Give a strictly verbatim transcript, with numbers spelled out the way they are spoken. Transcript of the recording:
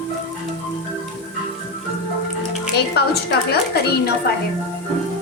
एक पाऊच टाकलं तरी इनफ आहे.